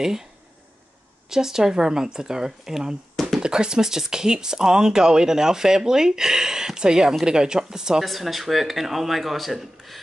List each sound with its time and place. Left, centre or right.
0.0 s speech: centre
1.3 s speech: centre
8.0 s speech: centre